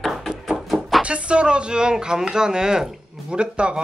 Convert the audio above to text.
채 썰어준 감자는 물에다가